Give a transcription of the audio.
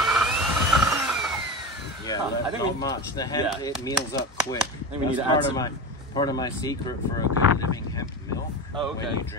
Yeah, not much. The hemp, it meals up quick. I think we need to add some. Part of my secret for a good living hemp milk. Oh, okay. When you drink.